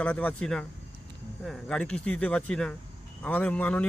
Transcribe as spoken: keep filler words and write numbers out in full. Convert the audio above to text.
চালাতে পারছি না, হ্যাঁ, গাড়ি কিস্তি দিতে পারছি না। আমাদের মাননীয়।